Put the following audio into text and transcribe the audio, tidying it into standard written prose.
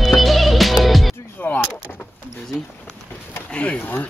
Took you so long. Busy. No, you aren't.